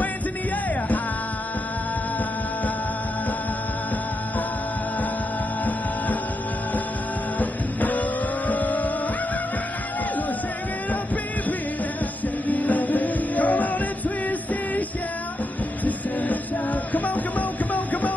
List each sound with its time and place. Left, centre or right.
7.3 s music: left
8.5 s vehicle: left
12.4 s music: left
15.8 s music: left